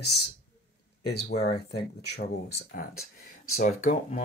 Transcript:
This is where I think the trouble's at. So I've got